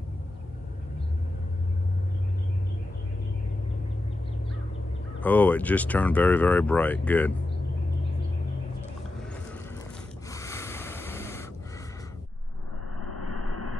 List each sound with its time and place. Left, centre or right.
5.2 s speech: centre
10.3 s a sound: centre
13.0 s vehicle: right